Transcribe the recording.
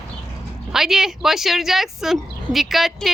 Hadi başaracaksın. Dikkatli.